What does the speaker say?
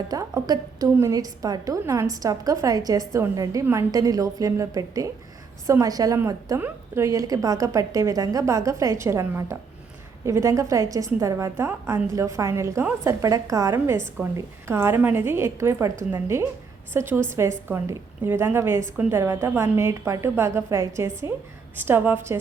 ఒక 2 మినిట్స్ పాటు నాన్ స్టాప్గా ఫ్రై చేస్తూ ఉండండి, మంటని లో ఫ్లేమ్లో పెట్టి. సో మసాలా మొత్తం రొయ్యలకి బాగా పట్టే విధంగా బాగా ఫ్రై చేయాలన్నమాట. ఈ విధంగా ఫ్రై చేసిన తర్వాత అందులో ఫైనల్గా సరిపడా కారం వేసుకోండి. కారం అనేది ఎక్కువే పడుతుందండి, సో చూసి వేసుకోండి. ఈ విధంగా వేసుకున్న తర్వాత 1 మినిట్ పాటు బాగా ఫ్రై చేసి స్టవ్ ఆఫ్ చేసి.